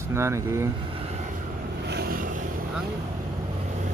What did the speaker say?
Nah niki.